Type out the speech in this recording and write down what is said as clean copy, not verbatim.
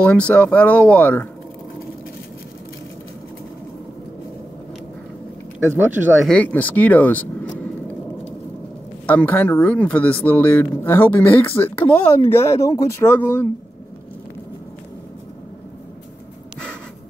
Himself out of the water. As much as I hate mosquitoes, I'm kind of rooting for this little dude. I hope he makes it. Come on, guy, don't quit struggling.